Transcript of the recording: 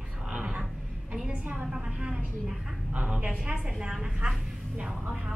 นะคะอันนี้จะแช่ไว้ประมาณ 5 นาทีนะคะ เดี๋ยวแช่เสร็จแล้วนะคะ เดี๋ยวเอาเท้า